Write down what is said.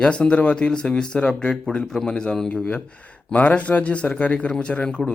या संदर्भातील सविस्तर अपडेट पुढीलप्रमाणे जाणून घेऊयात. महाराष्ट्र राज्य सरकारी कर्मचाऱ्यांकडून.